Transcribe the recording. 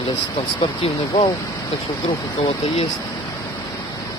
Там спортивный вал, так что вдруг у кого-то есть.